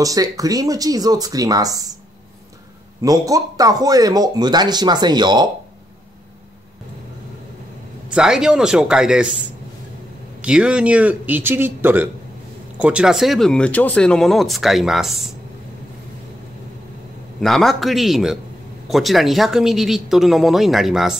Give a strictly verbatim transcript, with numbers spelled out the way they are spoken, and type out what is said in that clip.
そしてクリームチーズを作ります。残ったホエーも無駄にしませんよ。材料の紹介です。牛乳いちリットル。こちら成分無調整のものを使います。生クリーム。こちらにひゃくミリリットルのものになります。